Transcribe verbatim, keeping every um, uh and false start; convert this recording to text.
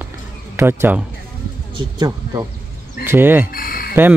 Cho cháu. Chỉ cháu cháu. Chế. Bé.